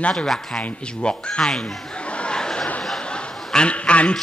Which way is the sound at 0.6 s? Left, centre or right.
Left.